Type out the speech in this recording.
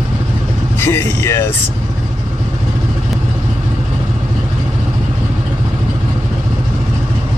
Yes.